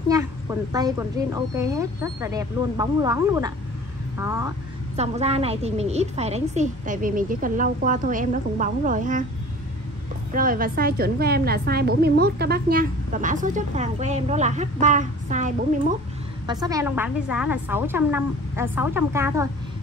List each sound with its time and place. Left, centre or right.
0.1 s a woman's voice: centre
10.3 s a woman's voice: right
16.4 s a woman's voice: centre